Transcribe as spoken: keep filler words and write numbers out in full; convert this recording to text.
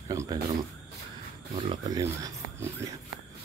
Sampai ke rumah nomor delapan puluh lima. Ya.